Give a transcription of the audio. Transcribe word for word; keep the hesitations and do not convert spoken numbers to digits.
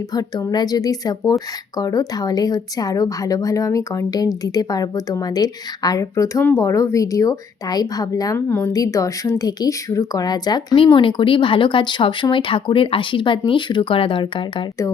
নির্ভর, তোমরা যদি সাপোর্ট করো তাহলে হচ্ছে আরও ভালো ভালো আমি কন্টেন্ট দিতে পারবো তোমাদের। আর প্রথম বড় ভিডিও, তাই ভাবলাম মন্দির দর্শন থেকেই শুরু করা যাক। আমি মনে করি ভালো কাজ সবসময় ঠাকুরের আশীর্বাদ নিয়ে শুরু করা দরকার। তো।